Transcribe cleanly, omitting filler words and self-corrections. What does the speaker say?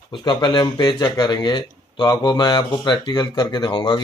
उसका पहले हम पेज चेक करेंगे। तो आपको मैं प्रैक्टिकल करके दिखाऊंगा।